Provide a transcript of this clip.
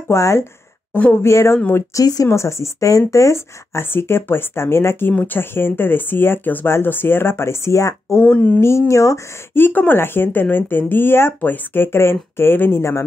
Cual hubieron muchísimos asistentes, así que pues también aquí mucha gente decía que Osvaldo Sierra parecía un niño y como la gente no entendía, pues ¿qué creen? Que Evelyn la